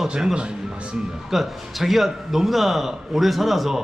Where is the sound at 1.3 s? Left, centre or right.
Centre.